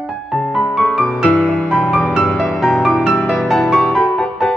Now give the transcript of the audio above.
(no speech)